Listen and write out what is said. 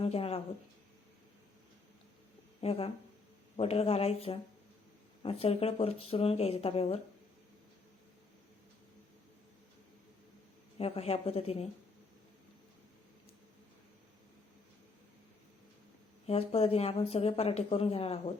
घेणार आहोत. हे का बटर घालायचं आणि सगळीकडे पसरून घ्यायचं तव्यावर. हे का ह्या पद्धतीने, ह्याच पद्धतीने आपण सगळे पराठे करून घेणार आहोत.